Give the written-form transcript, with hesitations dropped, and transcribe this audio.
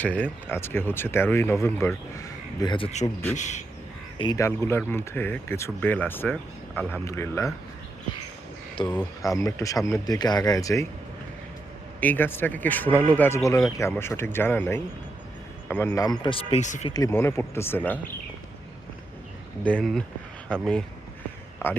আজকে হচ্ছে 13ই নভেম্বর 2024। এই ডালগুলার মধ্যে কিছু বেল আছে আলহামদুলিল্লাহ। তো আমরা একটু সামনের দিকে আগায় যাই। এই গাছটাকে কি সোনালু গাছ বলে নাকি আমার সঠিক জানা নাই, আমার নামটা স্পেসিফিকলি মনে পড়তেছে না। দেন আমি আর।